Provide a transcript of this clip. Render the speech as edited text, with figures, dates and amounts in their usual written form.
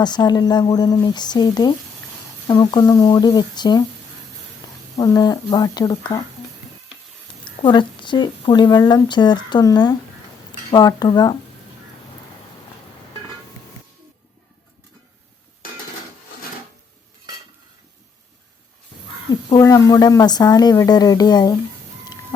മസാല എല്ലാം കൂടി ഒന്ന് മിക്സ് ചെയ്ത് നമുക്കൊന്ന് മൂടി വെച്ച് ഒന്ന് വാട്ടിയെടുക്കാം. കുറച്ച് പുളിവെള്ളം ചേർത്തൊന്ന് വാട്ടുക. ഇപ്പോൾ നമ്മുടെ മസാല ഇവിടെ റെഡിയായി.